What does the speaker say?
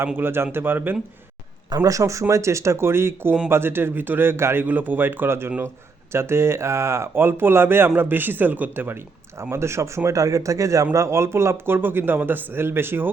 দামগুলো জানতে পারবেন। আমরা সবসময় চেষ্টা করি কম বাজেটের ভিতরে গাড়িগুলো প্রোভাইড করার জন্য, যাতে অল্প লাভে আমরা বেশি সেল করতে পারি। আমাদের সবসময় টার্গেট থাকে যে আমরা অল্প লাভ করব, কিন্তু আমাদের সেল বেশি হোক।